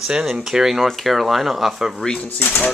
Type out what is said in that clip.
In Cary, North Carolina, off of Regency Park.